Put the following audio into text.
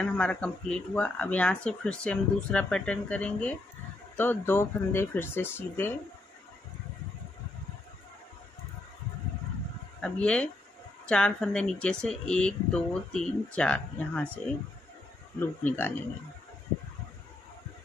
हमारा कंप्लीट हुआ। अब यहाँ से फिर से हम दूसरा पैटर्न करेंगे, तो दो फंदे फिर से सीधे। अब ये चार फंदे नीचे से, 1 2 3 4, यहाँ से लूप निकालेंगे।